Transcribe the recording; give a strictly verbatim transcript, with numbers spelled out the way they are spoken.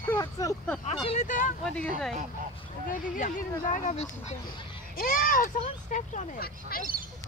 আসলে তো ওদিকে যাই, ওদিকে জায়গা বেশি তো। Yeah, someone stepped on it.